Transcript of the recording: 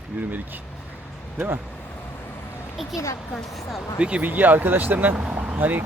Yürümelik. Değil mi? 2 dakika falan. Peki Bilge, arkadaşlarına hani